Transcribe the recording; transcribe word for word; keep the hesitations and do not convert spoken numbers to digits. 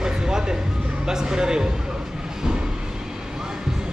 Працювати без перериву.